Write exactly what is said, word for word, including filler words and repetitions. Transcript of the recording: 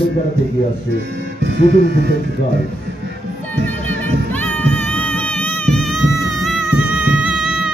জানাতে এগিয়ে আসছে civil defence guards.